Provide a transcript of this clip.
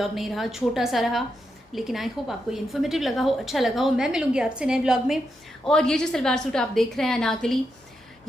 नहीं रहा, छोटा सा रहा, लेकिन I hope आपको ये इन्फॉर्मेटिव लगा हो, अच्छा लगा हो। मैं मिलूंगी आपसे नए ब्लॉग में। और ये जो सलवार सूट आप देख रहे हैं अनारकली,